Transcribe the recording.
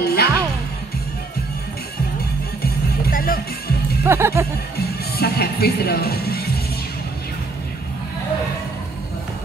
Talo. Second free throw.